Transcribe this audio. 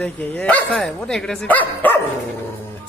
देखिए ये ऐसा है, बहुत एग्रेसिव।